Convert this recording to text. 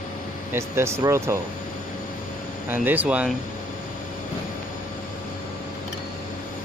Is the throttle, and this one.